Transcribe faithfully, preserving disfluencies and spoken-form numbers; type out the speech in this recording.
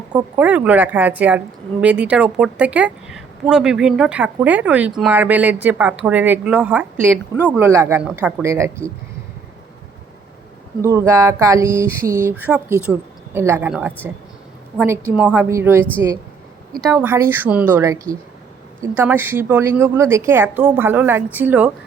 খোপ করে ওগুলো রাখা আছে। আর বেদিটার ওপর থেকে পুরো বিভিন্ন ঠাকুরের ওই মার্বেলের যে পাথরের এগুলো হয় প্লেটগুলো, ওগুলো লাগানো ঠাকুরের আর কি। দুর্গা, কালী, শিব সব কিছু লাগানো আছে। ওখানে একটি মহাবীর রয়েছে, এটাও ভারী সুন্দর আর কি। কিন্তু আমার শিবলিঙ্গগুলো দেখে এত ভালো লাগছিল।